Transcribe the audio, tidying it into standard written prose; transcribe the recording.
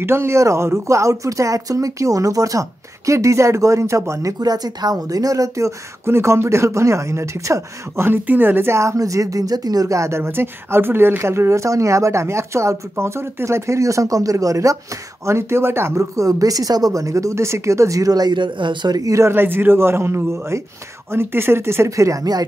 Hidden लेयरहरूको output चाहिँ एक्चुअलमै के हुनुपर्छ, के डिजायर गरिन्छ भन्ने कुरा चाहिँ थाहा हुँदैन र त्यो कुनै कम्प्युटेबल पनि होइन, ठिक छ। अनि तिनीहरूले चाहिँ आफ्नो जे दिन्छ, तिनीहरूको आधारमा चाहिँ आउटपुट लेयरले क्यालकुलेट गर्छ। अनि यहाँबाट हामी एक्चुअल आउटपुट पाउँछौँ र त्यसलाई फेरि योसँग कम्पेयर गरेर अनि त्योबाट हाम्रो बेसिस अब भनेको त उद्देश्य के हो त? जिरोलाई इरर, सरी, इररलाई जिरो गराउनु हो है। अनि त्यसरी त्यसरी फेरि हामी।